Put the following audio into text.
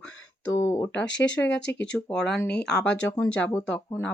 তো ওটা শেষ হয়ে গেছে, কিছু করার নেই। আবার যখন যাব তখন।